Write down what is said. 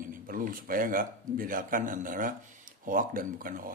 Ini perlu supaya nggak bedakan antara hoak dan bukan hoak.